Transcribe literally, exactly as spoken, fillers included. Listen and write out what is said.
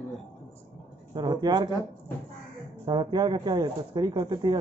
Sir हथियार का sir हथियार का क्या है, तस्करी करते थे या?